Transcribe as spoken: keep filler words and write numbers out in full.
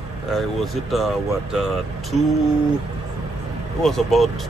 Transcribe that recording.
Uh, was it uh, what uh, two? It was about.